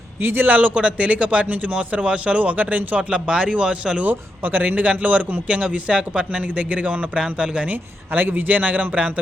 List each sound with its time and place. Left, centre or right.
0.2 s a man's voice: right
3.0 s a man's voice: centre
4.0 s a man's voice: right
4.6 s a man's voice: right
7.7 s a man's voice: right